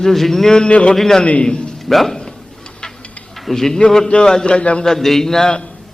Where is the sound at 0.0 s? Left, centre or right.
Centre.